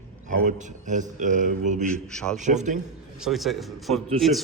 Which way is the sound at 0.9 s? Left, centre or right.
Right.